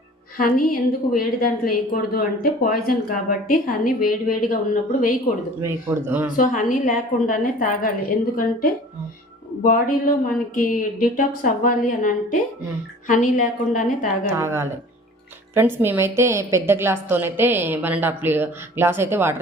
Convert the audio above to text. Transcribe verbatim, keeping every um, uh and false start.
Honey ఎందుకు వేడి దాంట్లో వేయకూడదు అంటే పాయిజన్ కాబట్టి హనీ వేడి వేడిగా ఉన్నప్పుడు వేయకూడదు. వేయకూడదు. సో హనీ లేకుండానే తాగాలి. ఎందుకంటే బాడీలో మనకి డిటాక్స్ అవ్వాలి అని అంటే హనీ లేకుండానే తాగాలి. తాగాలి. ఫ్రెండ్స్, మేమైతే పెద్ద గ్లాస్తోనైతే one and half glass అయితే వాటర్.